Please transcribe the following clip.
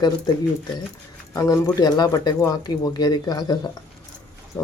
ತೆಗೆಯುತ್ತೆ. ಹಂಗನ್ಬಿಟ್ಟು ಎಲ್ಲ ಬಟ್ಟೆಗೂ ಹಾಕಿ ಒಗೆಯೋದಕ್ಕೆ ಆಗಲ್ಲ.